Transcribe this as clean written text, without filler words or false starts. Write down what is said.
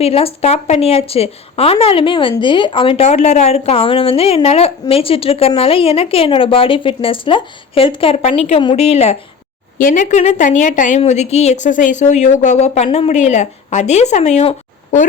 ஃபீட்லாம் stop பண்ணியாச்சு. ஆனாலுமே வந்து அவன் டாட்லராக இருக்கான். அவனை வந்து என்னால் மேய்ச்சிட்டு இருக்கிறனால எனக்கு என்னோடய பாடி ஃபிட்னஸில் ஹெல்த் கேர் பண்ணிக்க முடியல. எனக்குன்னு தனியாக டைம் ஒதுக்கி எக்ஸசைஸோ யோகாவோ பண்ண முடியல. அதே சமயம் ஒரு